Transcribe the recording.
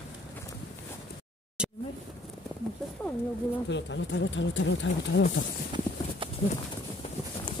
Może stoi w ogóle. To lota, lota, lota, lota, lota, lota, lota.